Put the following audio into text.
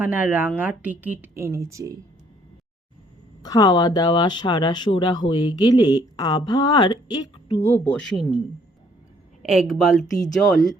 রাঙা টিকিট এনেছে। খাওয়া দাওয়া সারাসোরা হয়ে গেলে আভা আর একটুও বসেনি। এক বালতি জল।